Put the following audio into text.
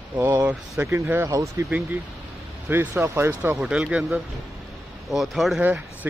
और सेकंड है house keeping की 3 star 5 star hotel के अंदर, और थर्ड है।